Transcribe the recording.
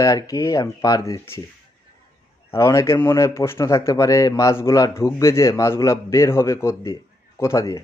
আর কি আমি পার দিচ্ছি। আর অনেকের মনে প্রশ্ন থাকতে পারে মাছগুলা ঢুকবে যে, মাছগুলা বের হবে কোথা দিয়ে।